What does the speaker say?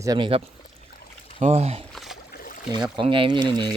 ใช่ไหมครับ โอ้ย นี่ครับของใหญ่มันอยู่นี่นี่